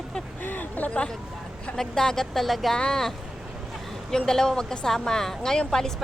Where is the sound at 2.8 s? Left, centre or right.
Centre.